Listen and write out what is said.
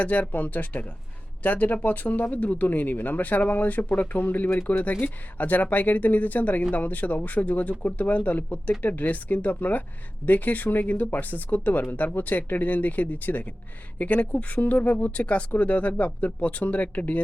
1050 টাকা। যার যেটা পছন্দ হবে দ্রুত নিয়ে নেবেন। আমরা সারা বাংলাদেশে product home delivery করে থাকি। আর যারা পাইকারিতে নিতে চান তারা কিন্তু আমাদের সাথে অবশ্যই যোগাযোগ করতে পারেন। তাহলে প্রত্যেকটা ড্রেস কিন্তু আপনারা দেখে শুনে কিন্তু পারচেস করতে পারবেন। তারপর হচ্ছে একটা ডিজাইন দেখিয়ে দিচ্ছি, দেখেন এখানে খুব সুন্দরভাবে হচ্ছে কাজ করে দেওয়া থাকবে। আপনাদের পছন্দের একটা ডিজাইন।